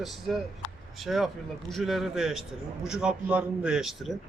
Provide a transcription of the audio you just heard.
Size şey yapıyorlar, bujileri değiştirin, buji kablolarını değiştirin.